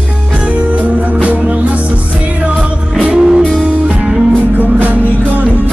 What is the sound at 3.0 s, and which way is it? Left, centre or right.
Music, centre.